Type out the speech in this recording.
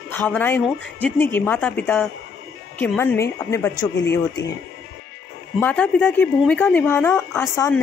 भावनाएं हों जितनी कि माता पिता के मन में अपने बच्चों के लिए होती हैं। माता पिता की भूमिका निभाना आसान।